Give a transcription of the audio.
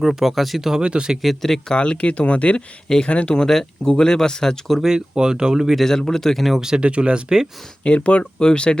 প্রকাশিত হবে। তো সেক্ষেত্রে কালকে তোমাদের এখানে তোমাদের গুগলে বা সার্চ করবে WB result বলে, তো এখানে ওয়েবসাইটে চলে আসবে। এরপর ওয়েবসাইটে।